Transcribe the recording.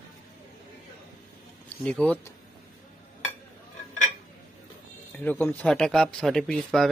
নিখুঁত। এরকম 6টা কাপ 6টা পিস পাবেন।